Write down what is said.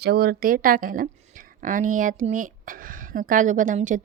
वर ते टाकायला. आणि यात मी काजू बदामचे.